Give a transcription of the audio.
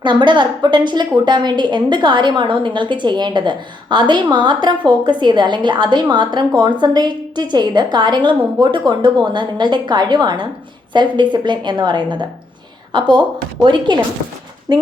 നമ്മുടെ work potential കൂട്ടാൻ വേണ്ടി എന്ത് കാര്യമാണോ നിങ്ങൾക്ക് ചെയ്യേണ്ടത്, അതിൽ മാത്രം ഫോക്കസ് ചെയ്ത് അല്ലെങ്കിൽ അതിൽ മാത്രം കോൺസെൻട്രേറ്റ് ചെയ്ത് കാര്യങ്ങൾ മുമ്പോട്ട് കൊണ്ടുപോകുന്ന നിങ്ങളുടെ കഴിവാണ് സെൽഫ് ഡിസിപ്ലിൻ എന്ന് പറയുന്നത്. അപ്പോൾ ഒരിക്കലും